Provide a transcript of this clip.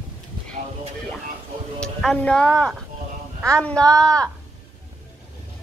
Yeah. I'm not. I'm not.